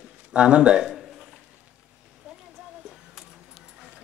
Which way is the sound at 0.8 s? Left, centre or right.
Centre.